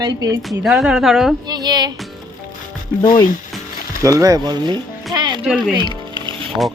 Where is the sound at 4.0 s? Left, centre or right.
Right.